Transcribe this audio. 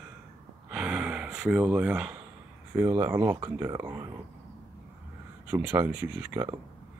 Feel there, feel it. I know I can do it like that. Sometimes you just get.